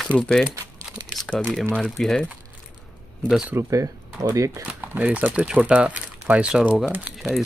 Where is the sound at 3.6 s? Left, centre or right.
Right.